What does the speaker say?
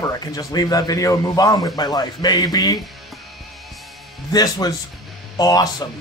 I can just leave that video and move on with my life. Maybe. This was awesome.